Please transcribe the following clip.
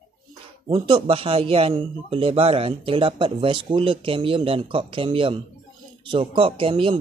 Untuk bahagian pelebaran terdapat vascular cambium dan cork cambium. So cork cambium.